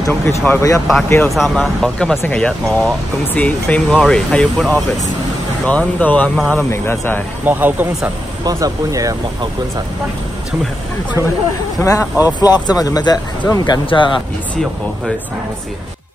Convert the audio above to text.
總決賽嗰100幾套衫啦。我今日星期一，我公司 Fame Glory 係要搬 office，講到阿媽都唔認得真係。幕後功臣，幫手搬嘢啊！幕後功臣，做咩？做咩？做咩啊？我個 vlog 啫嘛，做咩啫？做乜咁緊張啊？移師玉寶去新公司。